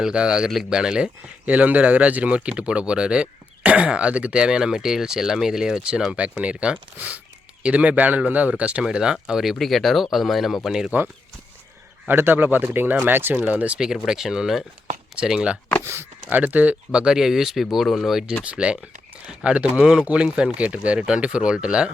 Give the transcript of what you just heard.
Acrylic panel. இதில் வந்து Raghuraj remote கிட்டு போட போகிறாரு. அதுக்கு தேவையான மெட்டீரியல்ஸ் எல்லாமே இதிலேயே வச்சு நான் பேக் பண்ணியிருக்கேன். இதுவுமே பேனல் வந்து அவர் கஸ்டமைடு தான். அவர் எப்படி கேட்டாரோ அது மாதிரி நம்ம பண்ணியிருக்கோம். அடுத்தாப்பில் பார்த்துக்கிட்டிங்கன்னா மேக்ஸ்வினில் வந்து ஸ்பீக்கர் ப்ரொடக்ஷன் ஒன்று, சரிங்களா. அடுத்து பக்காரியா யூஎஸ்பி போர்டு ஒன்று, ஒயிட் டிஸ்பிளே. அடுத்து 3 கூலிங் ஃபேன் கேட்டிருக்காரு 24 வோல்ட்டில்.